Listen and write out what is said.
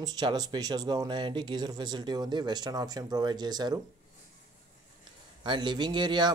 చాలా స్పేషియస్గా ఉన్నాయండి. గీజర్ ఫెసిలిటీ ఉంది. Western option provide చేశారు. And living area.